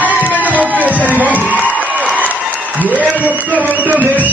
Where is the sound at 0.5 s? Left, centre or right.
Right.